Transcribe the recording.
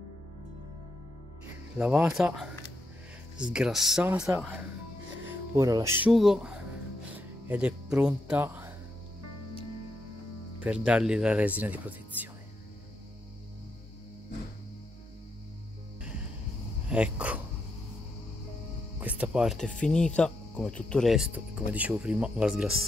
Lavata, sgrassata, ora l'asciugo ed è pronta per dargli la resina di protezione. Ecco, questa parte è finita, come tutto il resto, come dicevo prima va sgrassata.